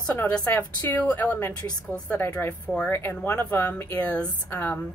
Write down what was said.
Also notice I have two elementary schools that I drive for, and one of them is